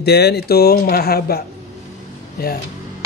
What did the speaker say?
Then, itong mahaba. Ayan.